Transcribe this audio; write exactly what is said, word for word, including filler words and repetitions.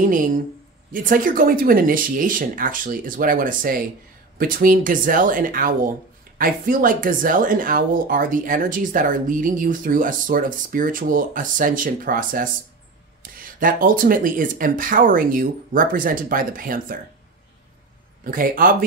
It's like you're going through an initiation, actually, is what I want to say, between gazelle and owl. I feel like gazelle and owl are the energies that are leading you through a sort of spiritual ascension process that ultimately is empowering you, represented by the panther. Okay, obviously.